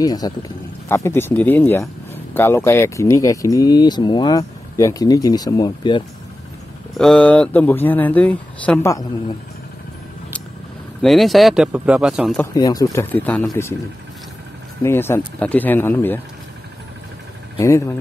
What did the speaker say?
Yang satu gini. Tapi disendiriin ya. Kalau kayak gini semua, yang gini gini semua, biar tumbuhnya nanti serempak teman-teman. Nah, ini saya ada beberapa contoh yang sudah ditanam di sini. Ini yang tadi saya nanam ya. Nah, ini teman-teman.